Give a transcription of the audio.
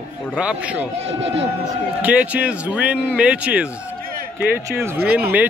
خو ډراپ شو. Catches win matches, catches win.